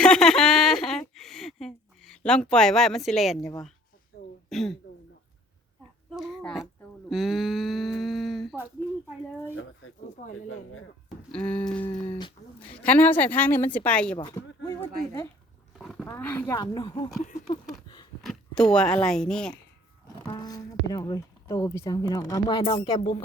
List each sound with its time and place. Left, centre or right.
0.0 s a sound: centre
4.4 s speech: centre
6.1 s a sound: centre
11.3 s a woman's voice: centre
11.9 s speech: centre
12.8 s speech: centre
14.2 s a sound: centre
15.8 s roaring cats: centre
16.0 s speech: centre
18.2 s a sound: centre
18.7 s a woman's voice: centre
20.2 s speech: centre